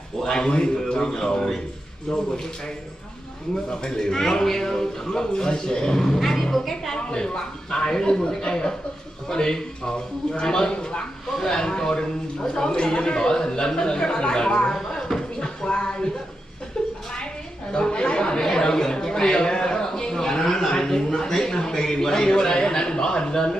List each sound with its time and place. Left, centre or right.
0.2 s speech: centre
3.8 s speech: centre
6.1 s a woman's voice: centre
7.0 s a man's voice: left
11.2 s a man's voice: centre
14.8 s a sound: centre
17.7 s speech: left